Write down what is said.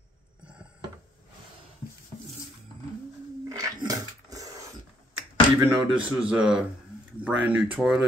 Even though this is a brand new toilet,